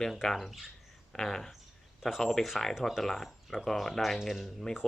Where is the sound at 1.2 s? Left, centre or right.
Centre.